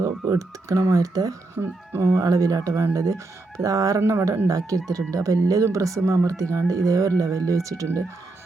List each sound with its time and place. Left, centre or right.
0.0 s speech: right
1.5 s speech: right
2.1 s speech: right
2.9 s speech: right
4.0 s speech: right
4.4 s speech: right